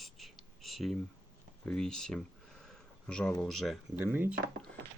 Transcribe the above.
7, 8. Жало вже димить.